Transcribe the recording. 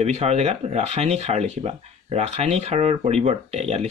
জৈৱিক সাৰৰ জেগাত ৰাসায়নিক সাৰ লিখিবা। ৰাসায়নিক সাৰৰ পৰিৱৰ্তে ইয়াত।